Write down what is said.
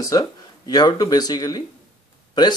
Sensor, you have to basically press.